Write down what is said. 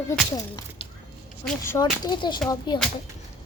কিছু হয় না, মানে শর্ট দিয়ে তো সবই হয়।